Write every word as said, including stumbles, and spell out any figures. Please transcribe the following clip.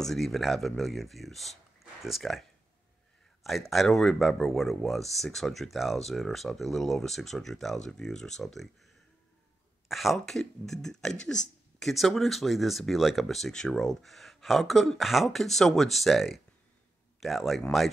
Doesn't even have a million views. This guy. I, I don't remember what it was, six hundred thousand or something, a little over six hundred thousand views or something. How could I just, can someone explain this to me like I'm a six-year-old? How could, how could someone say that like my